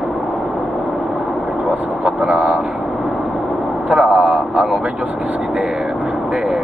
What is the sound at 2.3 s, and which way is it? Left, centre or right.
Vehicle, right.